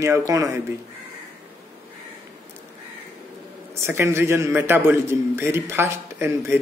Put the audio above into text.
ଆଉ କ'ଣ ହେବି? Second reason, metabolism very fast and very.